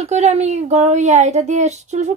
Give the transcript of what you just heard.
করে আমি এটা দিয়ে চুল।